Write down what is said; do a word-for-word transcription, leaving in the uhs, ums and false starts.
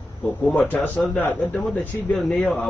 Hukumar ta sanar da ƙaddamar da cibiyar ne yau a.